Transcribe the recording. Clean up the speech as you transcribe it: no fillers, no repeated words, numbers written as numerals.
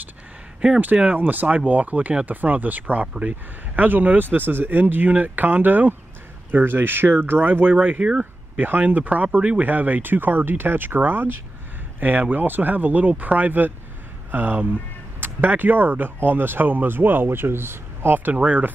Here I'm standing out on the sidewalk looking at the front of this property. As you'll notice, this is an end unit condo. There's a shared driveway right here. Behind the property, we have a two-car detached garage, and we also have a little private backyard on this home as well, which is often rare to